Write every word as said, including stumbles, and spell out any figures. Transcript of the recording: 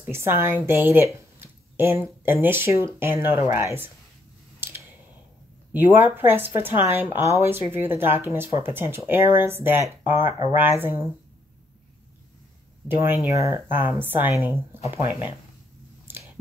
Be signed, dated, in, initialed, and notarized. You are pressed for time. Always review the documents for potential errors that are arising during your um, signing appointment.